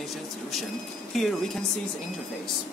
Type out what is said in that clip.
Solution. Here we can see the interface.